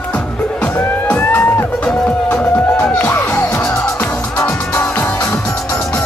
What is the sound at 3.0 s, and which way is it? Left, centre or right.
Music, left.